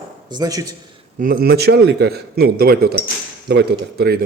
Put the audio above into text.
Значить, начальниках, ну, давайте отак перейдемо.